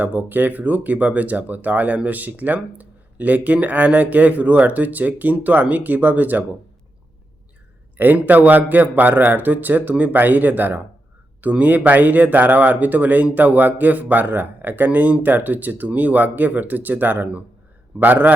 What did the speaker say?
যাব, কেফ রু কিভাবে যাব। তাহলে আমরা শিখলাম লেকিন আনা কেফ রু অর্থ হচ্ছে কিন্তু আমি কিভাবে যাব। ইনতা ওয়াগ্গেফ বাররা অর্থ হচ্ছে তুমি বাইরে দাঁড়াও, তুমি বাইরে দাঁড়াও আরবিতে বলে ইনতা ওয়াগ্গেফ বাররা। এখানে ইনতা অর্থ হচ্ছে তুমি, ওয়াগ্গেফ অর্থ হচ্ছে দাঁড়ানো, বাররা।